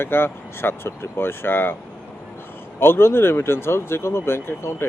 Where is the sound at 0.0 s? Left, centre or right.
Left.